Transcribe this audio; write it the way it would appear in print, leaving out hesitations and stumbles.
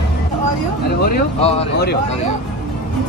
Oreo? Ano, Oreo? Oh, Oreo. Oreo. Oreo.